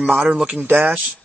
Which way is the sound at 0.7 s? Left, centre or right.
Right.